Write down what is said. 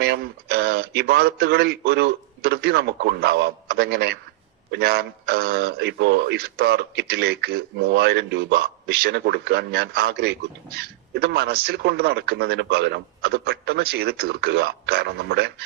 ഇബാദത്തുകളിൽ ഒരു ധൃതി നമുക്കുണ്ടാവാം. അതെങ്ങനെ? ഞാൻ ഇപ്പോ ഇഫ്താർ കിറ്റിലേക്ക് 3000 രൂപ വിഷന് കൊടുക്കാൻ ഞാൻ ആഗ്രഹിക്കുന്നു. ഇത് മനസ്സിൽ കൊണ്ട് നടക്കുന്നതിന് പകരം അത് പെട്ടെന്ന് ചെയ്ത് തീർക്കുക. കാരണം നമ്മുടെ